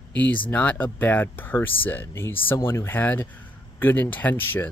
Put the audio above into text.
He's not a bad person. He's someone who had good intentions.